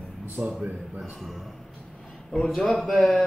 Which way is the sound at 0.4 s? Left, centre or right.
Right.